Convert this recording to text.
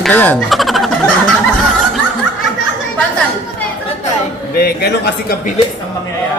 Na yan. Pantay. Hindi, ganun kasi kabilis ang mangyayari.